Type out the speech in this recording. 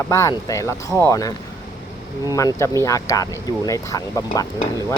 บ้านแต่ละท่อนะ มันจะมีอากาศเนี่ยอยู่ในถังบำบัดนะหรือว่า